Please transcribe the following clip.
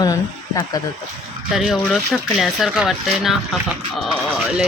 म्हणून टाकत होतो. तर एवढं थकल्यासारखं वाटतंय ना, हा हा हा, लय.